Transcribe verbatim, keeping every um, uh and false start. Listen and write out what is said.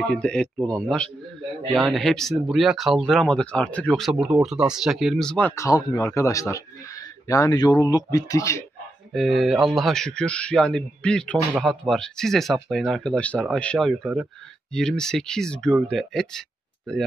Şekilde etli olanlar. Yani hepsini buraya kaldıramadık artık. Yoksa burada ortada asacak yerimiz var. Kalkmıyor arkadaşlar. Yani yorulduk, bittik. Ee, Allah'a şükür. Yani bir ton rahat var. Siz hesaplayın arkadaşlar. Aşağı yukarı yirmi sekiz gövde et.